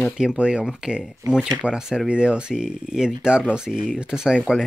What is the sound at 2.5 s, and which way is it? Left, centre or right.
Speech, centre.